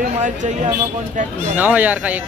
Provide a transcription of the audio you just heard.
माल चाहिए हमें कॉन्टैक्ट। 9000 का एक।